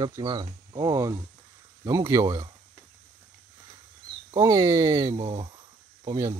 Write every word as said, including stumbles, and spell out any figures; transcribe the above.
귀엽지만 꽁은 너무 귀여워요. 꽁이 뭐 보면.